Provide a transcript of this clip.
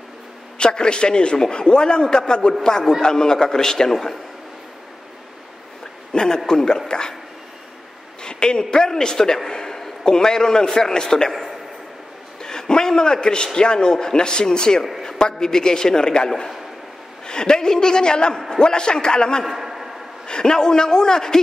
Sa Kristyanismo, walang kapagod-pagod ang mga kakristiyanuhan na nag-convert ka. In fairness to them, kung mayroon ng fairness to them, may mga Kristiyano na sincere pagbibigay siya ng regalo. Dahil hindi nga niya alam, wala siyang kaalaman. Na unang-una,